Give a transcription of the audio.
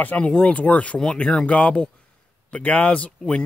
I'm the world's worst for wanting to hear them gobble. But guys, when